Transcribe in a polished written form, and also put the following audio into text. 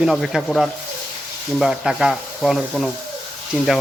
অপেক্ষা করার কিংবা টাকা খোয়ানোর কোনো চিন্তা।